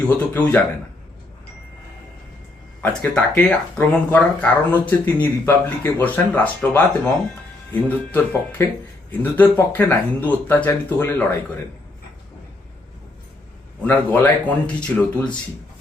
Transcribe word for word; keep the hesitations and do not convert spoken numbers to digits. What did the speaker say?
হতো কেউ জানে না। আজকে তাকে আক্রমণ করার কারণ হচ্ছে তিনি রিপাবলিকে বসেন রাষ্ট্রবাদ এবং হিন্দুত্বের পক্ষে, হিন্দুদের পক্ষে না, হিন্দু অত্যাচারিত হলে লড়াই করেন। ওনার গলায় কণ্ঠি ছিল তুলসী।